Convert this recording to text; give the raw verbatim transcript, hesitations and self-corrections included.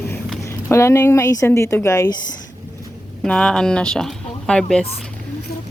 Wala na yung maisan dito, guys. Na ano na siya, harvest.